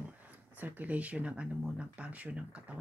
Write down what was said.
Circulation ng ano mo, ng function ng katawan.